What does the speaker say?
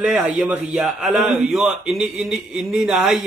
Hayyama kiyyaa ala yoo inni na.